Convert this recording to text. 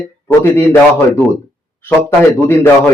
প্রতিদিন দেওয়া হয় দুধ, সপ্তাহে দুদিন দেওয়া হয়।